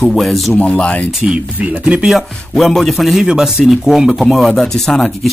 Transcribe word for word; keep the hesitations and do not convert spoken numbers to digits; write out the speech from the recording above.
Kubwa ya Zoom Online T V. Lakini pia wewe ambao hujafanya hivyo, basi ni kuombe kwa moyo wa dhati sana, hakikisha.